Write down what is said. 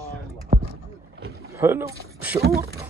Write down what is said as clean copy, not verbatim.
حلو شعور.